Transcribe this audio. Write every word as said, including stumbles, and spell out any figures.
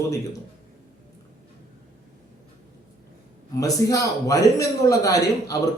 ചോദിക്കുന്നു. മസിഹ വരുമെന്നുള്ള കാര്യം അവർ.